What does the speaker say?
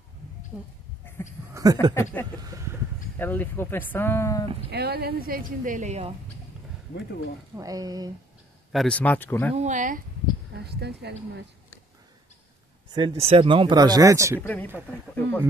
Ela ali ficou pensando. Eu olhando o jeitinho dele aí, ó. Muito bom. É. Carismático, né? Não é? Bastante carismático. Se ele disser não pra gente... Aqui pra mim, patrão. Eu posso.